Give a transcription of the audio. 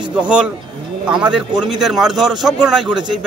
দখল, আমাদের কর্মীদের মারধর, সব ঘটনাই ঘটেছে। এই।